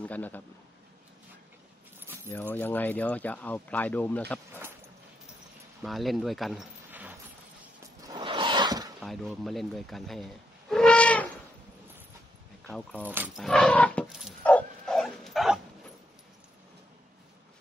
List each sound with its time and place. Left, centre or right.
0.0 s speech: centre
2.2 s speech: centre
5.8 s speech: centre
8.0 s a sound: centre
9.0 s speech: centre
12.6 s speech: centre
13.1 s dog: centre